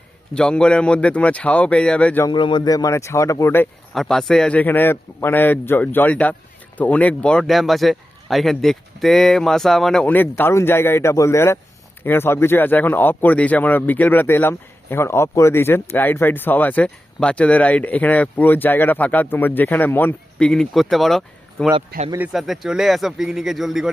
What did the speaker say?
জঙ্গলের মধ্যে তোমরা ছাওয়াও পেয়ে যাবে, জঙ্গলের মধ্যে মানে ছাওয়াটা পুরোটাই। আর পাশেই আছে এখানে মানে জলটা, তো অনেক বড় ড্যাম আছে। আর এখানে দেখতে মাসা মানে অনেক দারুণ জায়গা এটা বলতে গেলে। এখানে সব কিছুই আছে। এখন অফ করে দিয়েছে, আমরা বিকেলবেলাতে এলাম, এখন অফ করে দিয়েছে। রাইড ফাইড সব আছে, বাচ্চাদের রাইড। এখানে পুরো জায়গাটা ফাঁকা, তোমরা যেখানে মন পিকনিক করতে পারো। তোমরা ফ্যামিলির সাথে চলে আসো পিকনিকে জলদি করে।